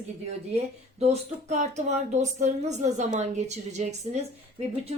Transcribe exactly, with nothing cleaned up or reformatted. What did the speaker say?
Gidiyor diye. Dostluk kartı var. Dostlarınızla zaman geçireceksiniz ve bütün